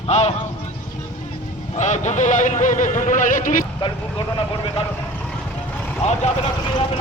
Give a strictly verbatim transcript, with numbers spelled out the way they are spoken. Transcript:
দুটো লাইন করবে, দুটো লাইন। তুমি তাহলে দুর্ঘটনা ঘটবে, কারণ আর যাবে না, তুমি যাবে না।